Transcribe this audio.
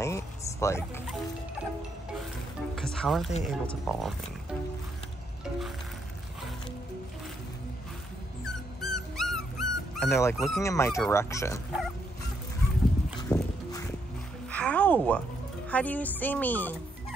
Lights, like, because how are they able to follow me? And they're like looking in my direction. How? How do you see me?